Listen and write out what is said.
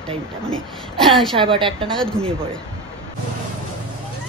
টাইমটা, মানে 12:30 1টা নাগাদ ঘুমিয়ে পড়ে।